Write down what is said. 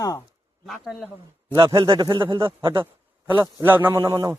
না টানলে হবে। লা ফেল দাও, এটা ফেল দাও, ফেল দাও, হটো, ফেলো, লাও, নামো নামো নামো।